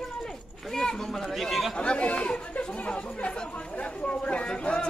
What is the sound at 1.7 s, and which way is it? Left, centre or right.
Speech, left.